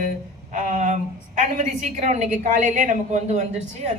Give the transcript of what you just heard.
அனுமதி சீக்கிரம் இன்னைக்கு காலையிலே நமக்கு வந்துருச்சு.